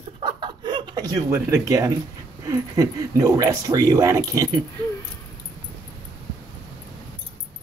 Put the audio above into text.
You lit it again. No rest for you, Anakin.